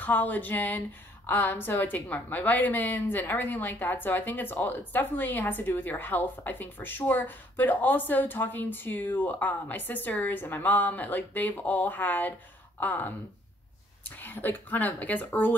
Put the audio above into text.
Collagen. So I take my vitamins and everything like that. So I think it's definitely has to do with your health, I think for sure. But also talking to my sisters and my mom, like they've all had like kind of, I guess, early